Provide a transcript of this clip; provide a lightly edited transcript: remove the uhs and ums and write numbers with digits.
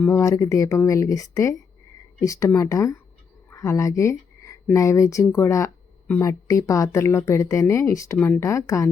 అమ్మవారికి దీపం వెలిగిస్తే ఇష్టమట. అలాగే నైవేద్యం కూడా మట్టి పాత్రలో పెడితేనే ఇష్టమంట. కానీ.